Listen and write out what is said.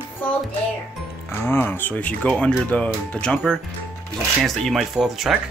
Fall there. Ah, so if you go under the jumper, there's a chance that you might fall off the track?